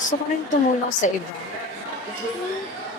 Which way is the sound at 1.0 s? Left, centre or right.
Left.